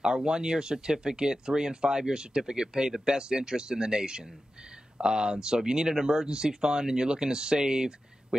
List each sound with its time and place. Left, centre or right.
0.0 s speech: right